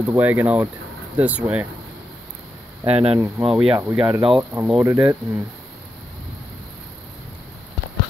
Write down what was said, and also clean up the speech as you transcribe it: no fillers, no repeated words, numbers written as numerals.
The wagon out this way. And then, well, yeah, we got it out, unloaded it, and